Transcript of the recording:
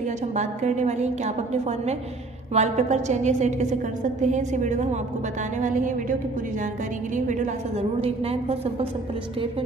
आज हम बात करने वाले हैं कि आप अपने फ़ोन में वॉलपेपर चेंज या सेट कैसे कर सकते हैं। इसी वीडियो में हम आपको बताने वाले हैं। वीडियो की पूरी जानकारी के लिए वीडियो लास्ट ज़रूर देखना है। बहुत simple simple step है।